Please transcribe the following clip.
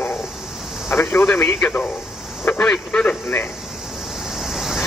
安倍首相でもいいけど、ここへ来てですね。